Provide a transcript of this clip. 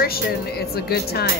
It's a good time.